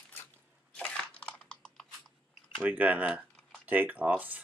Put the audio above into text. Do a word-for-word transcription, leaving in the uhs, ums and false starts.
We're gonna take off.